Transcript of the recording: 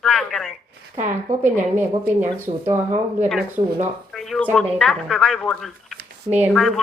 ล่างก็ได้ ค่ะบ่เป็นหยังแม่บ่เป็นหยังสู้ต่อเฮาเลือดนักสู้เนาะ ไปอยู่บนนะ ไปไว้บน แม่น ไปบ